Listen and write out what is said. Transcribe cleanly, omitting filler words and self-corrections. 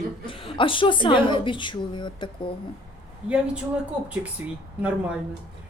А що саме відчули от такого? Я відчула копчик свій нормально.